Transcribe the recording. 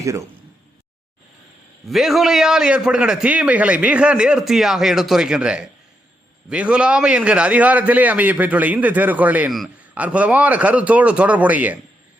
வெகுளியால் ஏற்படுகின்ற தீமைகளை மிக நேர்த்தியாக எடுத்துரைக்கின்ற வெகுளாமை என்கிற அதிகாரத்திலே அமைய பெற்றுள்ள இந்த திருக்குறளின் அற்புதமான கருத்தோடு தொடர்புடைய.